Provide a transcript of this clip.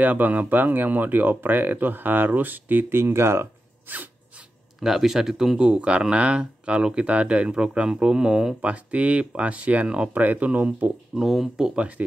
Abang-abang yang mau dioprek itu harus ditinggal, nggak bisa ditunggu, karena kalau kita adain program promo pasti pasien oprek itu numpuk, numpuk pasti.